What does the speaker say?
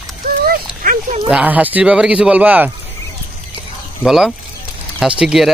হাঁসটির ব্যাপারে কিছু বলবা? বলো, হাঁসটি কি?